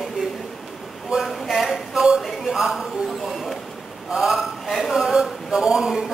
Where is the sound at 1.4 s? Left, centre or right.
Centre.